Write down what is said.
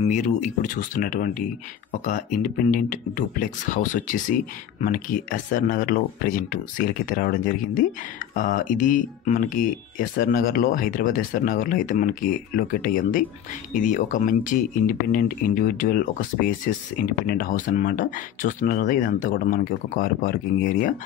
మీరు ఇప్పుడు చూస్తున్నటువంటి ఒక independent duplex house వచ్చేసి మనకి ఎస్ఆర్ నగర్లో ప్రజెంట్ సేల్కి అయితే రావడం జరిగింది. ఇది మనకి ఎస్ఆర్ నగర్లో, హైదరాబాద్ ఎస్ఆర్ నగర్లో అయితే మనకి లొకేట్ అయ్యింది. ఇది ఒక మంచి ఇండిపెండెంట్ ఇండివిజువల్ ఒక spaces independent house అనమాట. చూస్తున్నారు కదా, ఇదంతా కూడా మనకి ఒక car parking area.